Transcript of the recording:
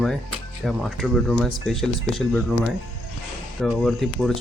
आहे, त्या master bedroom आहे, special special bedroom आहे. तर वरती पोर्च.